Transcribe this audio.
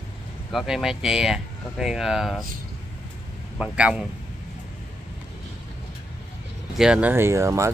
Có cái mái che, có cái ban công. Trên đó thì mở.